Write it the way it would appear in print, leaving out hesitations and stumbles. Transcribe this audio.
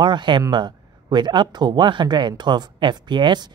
Warhammer with up to 112 FPS.